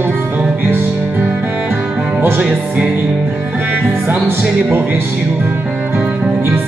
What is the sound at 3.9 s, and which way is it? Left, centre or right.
Music, right.